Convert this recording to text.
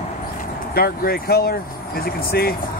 Dark gray color, as you can see.